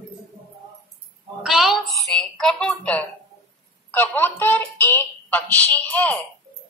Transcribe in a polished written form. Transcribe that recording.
क से कबूतर। कबूतर एक पक्षी है।